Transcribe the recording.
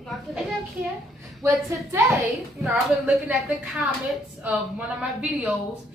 I don't care. Well, today, you know, I've been looking at the comments of one of my videos.